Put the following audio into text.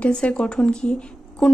সেন্টেন্সের গঠন কি, কোন।